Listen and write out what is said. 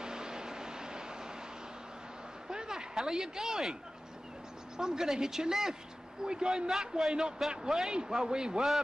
Where the hell are you going? I'm gonna hitch a lift. We're going that way, not that way. Well, we were,